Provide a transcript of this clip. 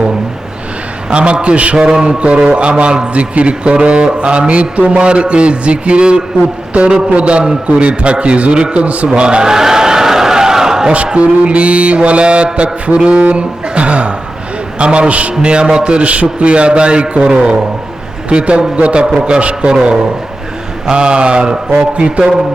আমাকে স্মরণ করো, আমার জিকির করো, আমি তোমার এই জিকিরের উত্তর প্রদান করে থাকি। জোরে কোন সুবহানাল্লাহ। ওয়াশকুরুলি ওয়ালা তাকফুরুন, আমার নিয়ামতের শুকরিয়া আদায় করো, কৃতজ্ঞতা প্রকাশ করো, আর অকৃতজ্ঞ।